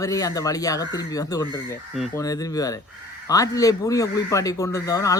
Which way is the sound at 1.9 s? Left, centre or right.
Centre.